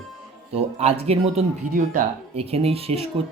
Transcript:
তো আজকের মতন ভিডিওটা এখানেই শেষ করছি।